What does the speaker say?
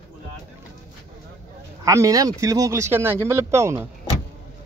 Ha, men ham telefon qilishgandan keyin bilibman uni.